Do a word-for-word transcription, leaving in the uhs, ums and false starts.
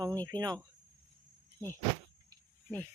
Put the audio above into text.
องนี่พี่น้อง นี่ นี่